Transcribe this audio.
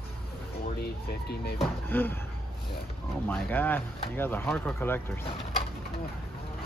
40, 50 maybe. Yeah. Oh my God, you guys are hardcore collectors.